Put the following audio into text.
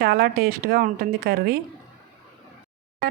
చాలా టేస్ట్గా ఉంటుంది కర్రీ.